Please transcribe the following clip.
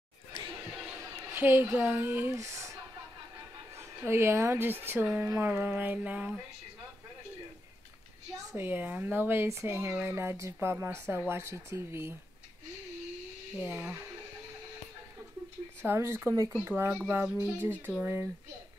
Hey guys. Oh yeah, I'm just chilling in my room right now. So yeah, nobody's sitting here right now, just by myself watching TV. Yeah. So I'm just gonna make a blog about me just doing.